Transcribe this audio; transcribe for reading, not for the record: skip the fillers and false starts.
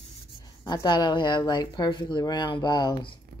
I thought I would have like perfectly round balls.